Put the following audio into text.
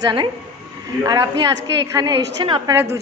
জানাই। আর আপনি আজকে এখানে এসেছেন, আপনারা।